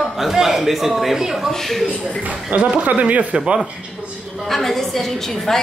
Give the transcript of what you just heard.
Quase 4 meses sem treino. Nós vamos pra academia, filha, bora. Ah, mas esse a gente vai.